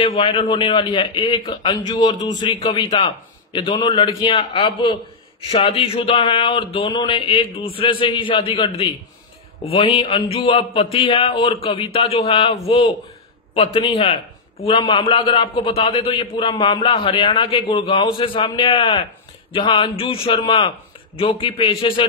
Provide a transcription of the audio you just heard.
Viral होने वाली है। एक अंजू और दूसरी कविता, ये दोनों लड़कियां अब शादीशुदा हैं और दोनों ने एक दूसरे से ही शादी कर दी। वहीं अंजू अब पति है और कविता जो है वो पत्नी है। पूरा मामला अगर आपको बता दे तो ये पूरा मामला हरियाणा के गुड़गांव से सामने आया है, जहां अंजू शर्मा जो कि पेशे से